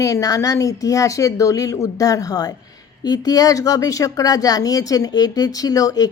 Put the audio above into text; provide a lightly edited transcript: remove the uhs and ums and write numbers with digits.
নানান ইতিহাসের দলিল উদ্ধার হয়। ইতিহাস গবেষকরা জানিয়েছেন, এটি ছিল।